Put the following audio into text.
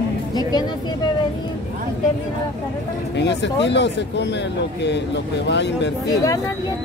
¿De qué nos sirve venir si usted mira la carreta? En ese estilo se come lo que va a invertir. Si gana 10.